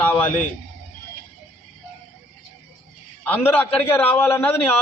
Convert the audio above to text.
రావాలి, అందరూ అక్కడికే రావాలన్నది నీ.